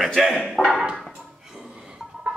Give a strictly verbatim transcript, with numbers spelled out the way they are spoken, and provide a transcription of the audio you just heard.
Che.